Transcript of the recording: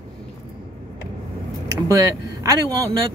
But I didn't want nothing.